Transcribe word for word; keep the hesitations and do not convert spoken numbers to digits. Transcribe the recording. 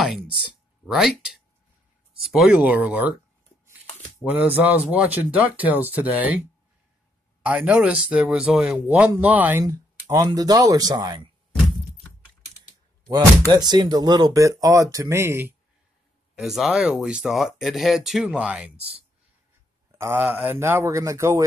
Lines, right? Spoiler alert. When as I was watching DuckTales today, I noticed there was only one line on the dollar sign. Well, that seemed a little bit odd to me, as I always thought it had two lines. Uh, and now we're gonna go